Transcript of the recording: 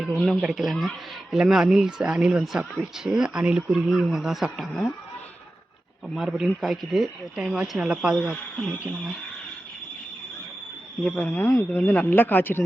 ஒன்றும் கிடைக்கலங்க. எல்லாமே அணில் வந்து சாப்பிட்டு போயிடுச்சு. அணில், குருவி இவங்க தான் சாப்பிட்டாங்க. மறுபடியும் காய்க்குது. டைம் ஆச்சு, நல்லா பாதுகாப்பு பண்ணி வைக்கணுங்க. இங்கே பாருங்கள், இது வந்து நல்லா காய்ச்சிருந்து.